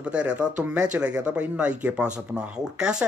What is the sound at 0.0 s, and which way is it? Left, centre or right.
Speech, centre.